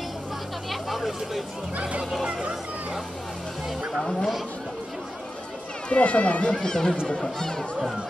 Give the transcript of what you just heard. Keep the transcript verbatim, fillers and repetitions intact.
Proszę nam wielkie powiedzieć do końca.